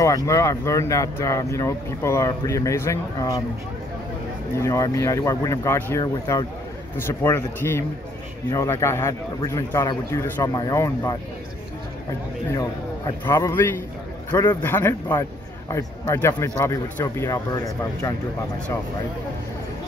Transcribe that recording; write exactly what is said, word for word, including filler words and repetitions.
I've, lear- I've learned that um, you know people are pretty amazing. Um, you know, I mean, I, I wouldn't have got here without the support of the team. You know, like I had originally thought I would do this on my own, but I, you know, I probably could have done it, but I, I definitely probably would still be in Alberta if I was trying to do it by myself, right?